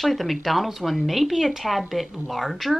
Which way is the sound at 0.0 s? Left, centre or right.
Centre.